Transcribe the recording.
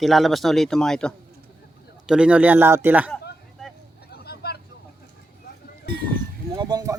Ilalabas na ulit ito mga ito. Tuloy na uli ang laot nila. Mga bangka.